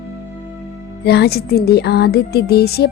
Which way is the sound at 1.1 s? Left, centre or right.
Left.